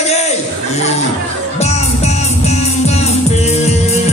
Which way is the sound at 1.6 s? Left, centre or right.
Left.